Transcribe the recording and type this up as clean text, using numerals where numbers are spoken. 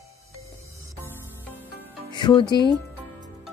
সুজি।